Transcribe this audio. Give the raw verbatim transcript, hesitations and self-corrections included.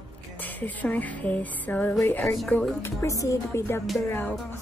This is my face. So we are going to proceed with the brow.